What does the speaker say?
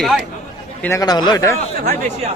কেনাকাটা হলো এটা?